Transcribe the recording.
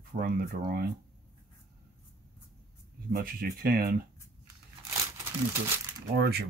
from the drawing as much as you can. Use a larger